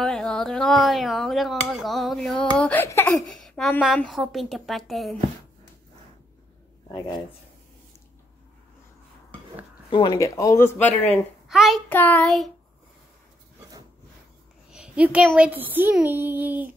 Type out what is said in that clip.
Mama, I'm hoping the button. Hi, guys. We want to get all this butter in. Hi, Kai. You can't wait to see me.